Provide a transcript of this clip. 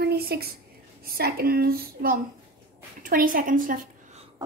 26 seconds, well, 20 seconds left.